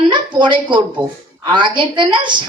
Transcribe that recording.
পরে করব, আগেতে না।